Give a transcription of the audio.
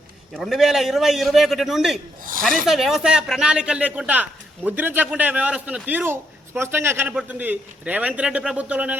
2020-21 నుండి కనీస వ్యవసాయ ప్రణాళికలు లేకుండా ముద్రించకుండా వ్యవహరిస్తున్న తీరు స్పష్టంగా కనపడుతుంది. రేవంత్ రెడ్డి ప్రభుత్వంలోనే.